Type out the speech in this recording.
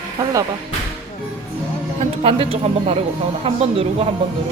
발라봐. 한쪽 반대쪽 한번 바르고 가온아 한 번 누르고 한 번 누르고.